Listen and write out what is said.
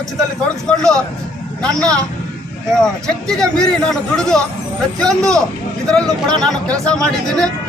ಪಕ್ಷದಲ್ಲಿ ತೊಡಗಿಸ್ಕೊಂಡು ನನ್ನ ಶಕ್ತಿಗೆ ಮೀರಿ ನಾನು ದುಡಿದು ಪ್ರತಿಯೊಂದು ಇದರಲ್ಲೂ ಕೂಡ ನಾನು ಕೆಲಸ ಮಾಡಿದ್ದೀನಿ.